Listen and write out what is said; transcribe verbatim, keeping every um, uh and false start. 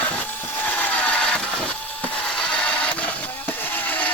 (no speech)